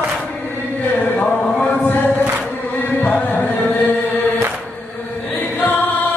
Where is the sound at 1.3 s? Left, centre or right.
Centre.